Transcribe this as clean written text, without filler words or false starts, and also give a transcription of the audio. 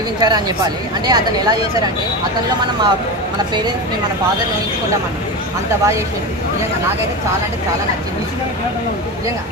అని చెప్పాలి. అంటే అతను ఎలా చేశారంటే అతనిలో మనం మన పేరెంట్స్ని, మన ఫాదర్ని ఊహించుకుంటాం మనం, అంత బాగా చేసిండు. నిజంగా నాకైతే చాలా అంటే చాలా నచ్చింది నిజంగా.